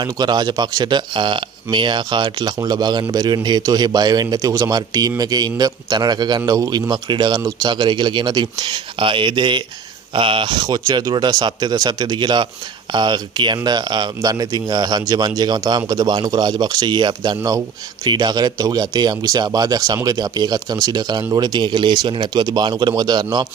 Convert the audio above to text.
භානුක රාජපක්ෂට මේ ආකාරයට ලකුණු ලබා ගන්න බැරි වෙන්න හේතුව එහෙ බය වෙන්න ඇති. ඔහු සමහර ටීම් එකේ ඉන්න තැන රැක ගන්න ඔහු ඉනිමක් ක්‍රීඩා ගන්න උත්සාහ කරේ කියලා කියනවා. ඉතින් ඒ දේ කොච්චර දුරට සත්‍යද අසත්‍යද කියලා කියන්න දන්නේ ඉතින් සංජය මංජේගම තමයි. මොකද භානුක රාජපක්ෂ ඊයේ අපි දන්නවා ඔහු ක්‍රීඩා කරෙත් ඔහුගේ අතේ යම්කිසි ආබාධයක් සමග. ඉතින් අපි ඒකත් කන්සිඩර් කරන්න ඕනේ. ඉතින් ඒක ලේසි වෙන්නේ නැතුව ඇති භානුකට. මොකද දන්නවා.